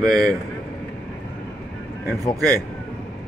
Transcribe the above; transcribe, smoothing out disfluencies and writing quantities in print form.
Enfoqué.